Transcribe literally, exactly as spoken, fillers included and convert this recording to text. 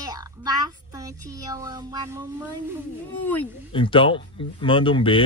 Bastante, eu amo a mamãe muito. Então, manda um beijo.